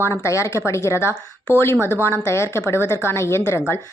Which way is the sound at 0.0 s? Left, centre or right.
Left.